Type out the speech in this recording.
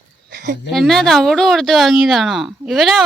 എന്നാ തവിട് കൊടുത്ത് വാങ്ങിയതാണോ? ഇവരാ.